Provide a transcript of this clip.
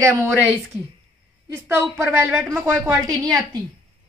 मोर है इसकी, इस तो ऊपर वेलवेट में कोई क्वालिटी नहीं आती।